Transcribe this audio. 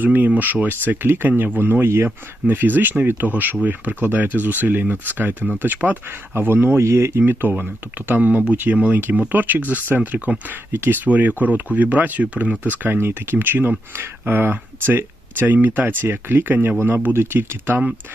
Розуміємо, що ось це клікання, воно є не фізичне від того, що ви прикладаєте зусилля і натискаєте на тачпад, а воно є імітоване. Тобто там, мабуть, є маленький моторчик з ексцентриком, який створює коротку вібрацію при натисканні, і таким чином ця імітація клікання, вона буде тільки там,